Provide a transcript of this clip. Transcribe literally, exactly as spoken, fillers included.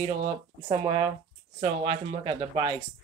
Needle up somewhere so I can look at the bikes.